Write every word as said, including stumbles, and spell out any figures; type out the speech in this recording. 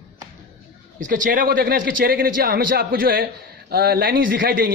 इसके चेहरे को देखना है, इसके चेहरे के नीचे हमेशा आपको जो है लाइनिंग्स दिखाई देंगी।